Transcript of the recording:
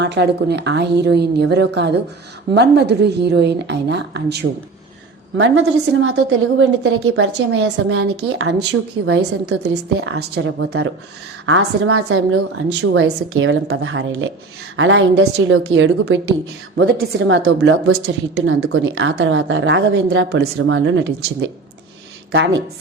మాట్లాడుకునే ఆ హీరోయిన్ ఎవరో కాదు, మన్మధుడు హీరోయిన్ అయిన అన్షు. మన్మధుడు సినిమాతో తెలుగు వెండితెరకి పరిచయం అయ్యే సమయానికి అన్షుకి వయసు ఎంతో తెలిస్తే ఆశ్చర్యపోతారు. ఆ సినిమా టైంలో అన్షు వయసు కేవలం 16 ఏళ్లే. అలా ఇండస్ట్రీలోకి అడుగుపెట్టి మొదటి సినిమాతో బ్లాక్ బస్టర్ హిట్టును అందుకొని ఆ తర్వాత రాఘవేంద్ర పలు సినిమాల్లో నటించింది. కానీ